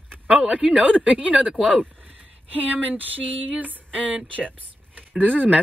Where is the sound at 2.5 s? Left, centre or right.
Right.